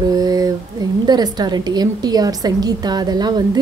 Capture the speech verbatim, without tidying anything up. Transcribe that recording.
இந்த restaurant MTR, Sangeetha அதெல்லாம் வந்து.